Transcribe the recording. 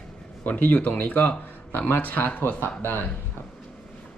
คนที่อยู่ตรงนี้ก็สามารถชาร์จโทรศัพท์ได้ครับ